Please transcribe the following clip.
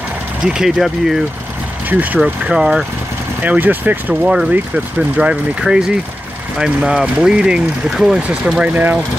DKW two-stroke car, and we just fixed a water leak that's been driving me crazy. I'm bleeding the cooling system right now.